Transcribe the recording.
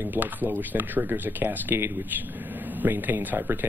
Blood flow, which then triggers a cascade which maintains hypertension.